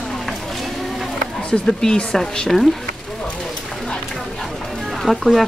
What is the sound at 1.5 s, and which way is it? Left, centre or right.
Speech, centre.